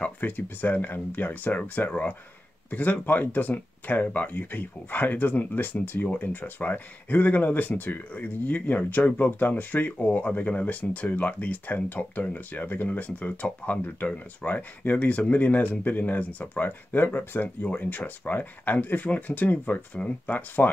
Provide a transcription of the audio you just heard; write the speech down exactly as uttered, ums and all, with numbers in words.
Up fifty percent and, you know, et cetera, et cetera. The Conservative Party doesn't care about you people, right? It doesn't listen to your interests, right? Who are they gonna listen to? You, you know, Joe Bloggs down the street, or are they gonna listen to like these ten top donors? Yeah, they're gonna listen to the top hundred donors, right? You know, these are millionaires and billionaires and stuff, right? They don't represent your interests, right? And if you wanna continue to vote for them, that's fine.